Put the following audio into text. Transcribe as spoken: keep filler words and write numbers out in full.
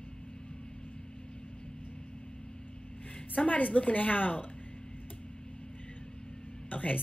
Somebody's looking at how, okay,